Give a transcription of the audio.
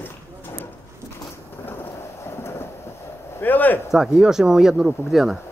Так, i još imamo jednu rupu, gdje ona?